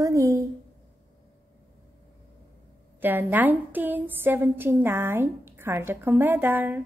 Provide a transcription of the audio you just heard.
The 1979 Caldecott Medal.